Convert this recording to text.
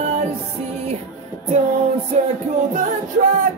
Odyssey. Don't circle the track.